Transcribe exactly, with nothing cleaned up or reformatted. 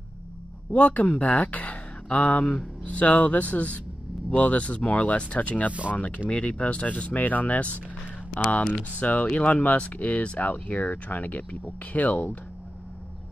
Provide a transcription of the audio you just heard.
Welcome back. Um, so this is, well, this is more or less touching up on the community post I just made on this. Um, so Elon Musk is out here trying to get people killed.